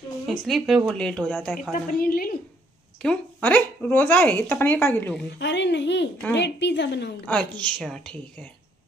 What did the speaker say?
इसलिए फिर वो लेट हो जाता है खाना। पनीर ले लूं? क्यों? अरे रोज़ा है, इतना पनीर का लोगे? अरे नहीं, ब्रेड पिज्जा बनाऊंगी। अच्छा ठीक है।